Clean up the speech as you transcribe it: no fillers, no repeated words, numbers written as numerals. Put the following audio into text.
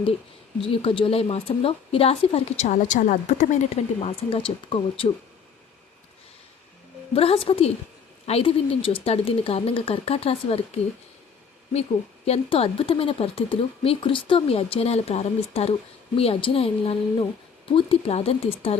ఈ యొక్క జూలై మాసంలో ఈ రాశి వారికి చాలా చాలా అద్భుతమైనటువంటి మాసంగా చెప్పుకోవచ్చు. బృహస్పతి ఐదు ఇంటిని చూస్తాడు. దీని కారణంగా కర్కాటక రాశి వారికి మీకు ఎంతో అద్భుతమైన పరిస్థితులు. మీ కృషితో మీ అధ్యయనాలు ప్రారంభిస్తారు. మీ అధ్యయనాలను పూర్తి ప్రాధాన్యత ఇస్తారు.